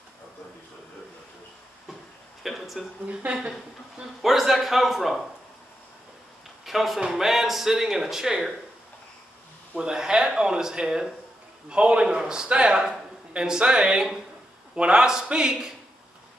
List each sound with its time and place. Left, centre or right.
2.4 s a sound: centre
3.3 s speech: right
4.2 s a man's voice: centre
6.6 s speech: centre
9.8 s speech: centre